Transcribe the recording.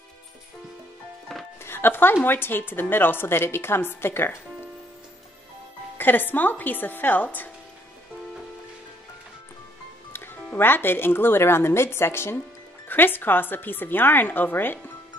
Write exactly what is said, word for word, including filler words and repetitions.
Apply more tape to the middle so that it becomes thicker. Cut a small piece of felt, wrap it and glue it around the midsection, crisscross a piece of yarn over it.